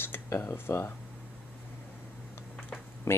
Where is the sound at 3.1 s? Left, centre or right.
Left.